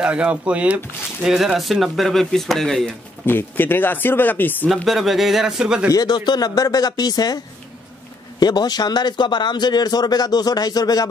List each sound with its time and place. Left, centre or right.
0.0 s speech: centre
1.2 s speech: centre
3.3 s speech: left
4.8 s speech: centre
5.9 s a man's voice: left